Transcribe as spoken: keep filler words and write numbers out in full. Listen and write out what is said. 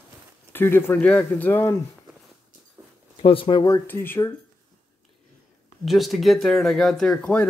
Two different jackets on, plus my work t-shirt, just to get there, and I got there quite